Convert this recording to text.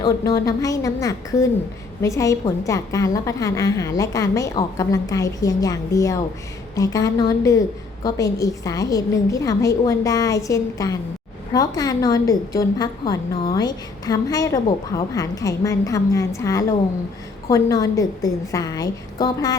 อดนอนทำให้น้ำหนักขึ้น ไม่ใช่ผลจากการรับประทานอาหารและการไม่ออกกำลังกายเพียงอย่างเดียว แต่การนอนดึกก็เป็นอีกสาเหตุหนึ่งที่ทำให้อ้วนได้เช่นกัน เพราะการนอนดึกจนพักผ่อนน้อยทำให้ระบบเผาผลาญไขมันทำงานช้าลง คนนอนดึกตื่นสายก็พลาด